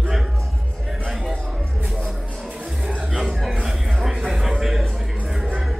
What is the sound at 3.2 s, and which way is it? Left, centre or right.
Chuckle, centre.